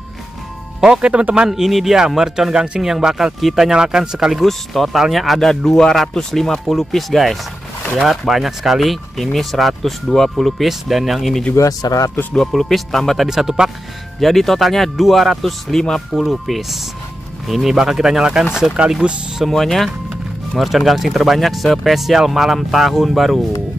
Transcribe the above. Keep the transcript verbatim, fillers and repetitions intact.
Oke teman-teman, ini dia mercon gangsing yang bakal kita nyalakan sekaligus. Totalnya ada dua ratus lima puluh piece guys. Lihat, banyak sekali. Ini seratus dua puluh piece dan yang ini juga seratus dua puluh piece, tambah tadi satu pak. Jadi totalnya dua ratus lima puluh piece. Ini bakal kita nyalakan sekaligus semuanya. Mercon gangsing terbanyak spesial malam tahun baru.